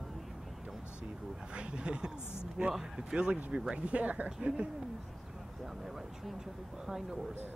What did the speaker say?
I don't see whoever it is. What? It feels like it should be right there. Can't even down there by the train traffic behind over there.